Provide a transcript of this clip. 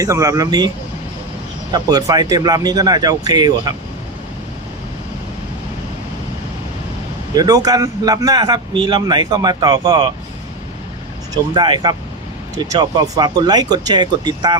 สำหรับลำนี้ ถ้าเปิดไฟเต็มลำนี้ก็น่าจะโอเคอยู่ครับ เดี๋ยวดูกันลำหน้าครับ มีลำไหนเข้ามาต่อก็ ชมได้ครับ ที่ชอบก็ฝากกดไลค์กดแชร์กดติดตาม